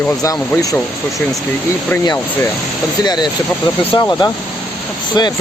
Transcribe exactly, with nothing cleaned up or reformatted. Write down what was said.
Його зам вийшов Сушинський і прийняв це. Канцелярія все записала, да? Все.